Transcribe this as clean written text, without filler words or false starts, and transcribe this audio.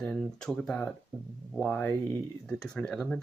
Then talk about why the different elements.